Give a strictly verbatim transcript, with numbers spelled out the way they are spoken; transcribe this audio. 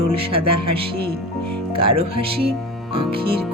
সাদা হাসি, কারো হাসি আখির।